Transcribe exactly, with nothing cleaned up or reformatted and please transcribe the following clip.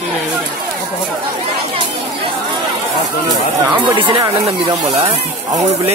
காம்படிஷனே அண்ணன் தம்பி தான் போல அவங்களுக்குள்ளே.